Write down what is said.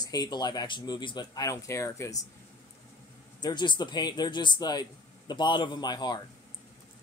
Hate the live-action movies, but I don't care, because they're just the pain, they're just like the bottom of my heart.